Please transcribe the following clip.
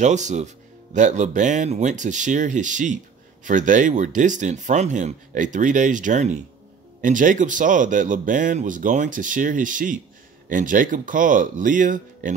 Joseph that Laban went to shear his sheep, for they were distant from him a 3 days' journey. And Jacob saw that Laban was going to shear his sheep. And Jacob called Leah and